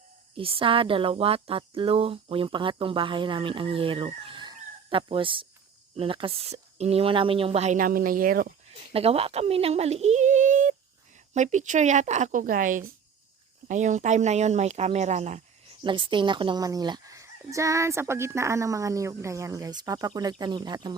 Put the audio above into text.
Isa, dalawa, tatlo. O yung pangatlong bahay namin ang yero. Tapos, iniwan namin yung bahay namin na yero. Nagawa kami ng maliit. May picture yata ako, guys. Ay, yung time na yon may camera na. Nagstay na ako ng Manila. Diyan, sa pagitnaan ng mga niyog na yan, guys. Papa ko nagtanim lahat ng